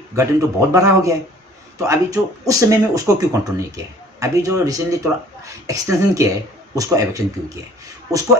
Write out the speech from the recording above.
Garden तो बहुत बड़ा हो गया है, तो अभी जो उस समय में उसको क्यों कंट्रोल नहीं किया है? अभी जो रिसेंटली थोड़ा एक्सटेंशन किया है, उसको एविक्शन क्यों किया है? उसको।